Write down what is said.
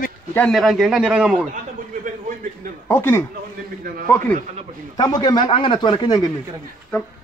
Nkan ne kanke, nkan ne kanga mo. Ho kini. Ho kini. Tambo ke me an ga na tuwana ke ɲange me.